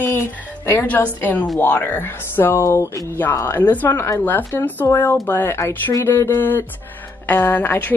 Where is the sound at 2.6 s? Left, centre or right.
Left.